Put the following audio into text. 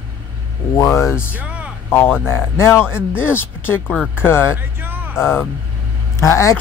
was all in that. Now, in this particular cut, I